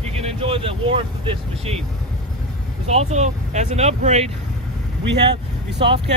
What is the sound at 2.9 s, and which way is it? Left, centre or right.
Speech, right.